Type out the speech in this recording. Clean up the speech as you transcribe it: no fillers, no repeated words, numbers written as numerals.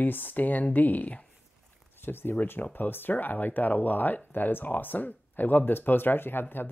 Standee. It's just the original poster. I like that a lot. That is awesome. I love this poster. I actually have